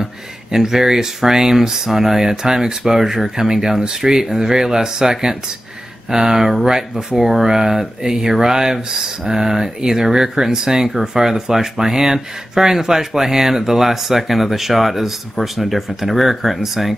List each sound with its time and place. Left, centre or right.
0.0 s speech: centre